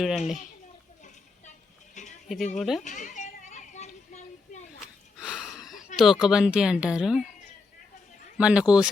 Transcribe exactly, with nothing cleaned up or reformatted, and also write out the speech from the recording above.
చూడండి, ఇది కూడా తోకబంతి అంటారు. మన కోస.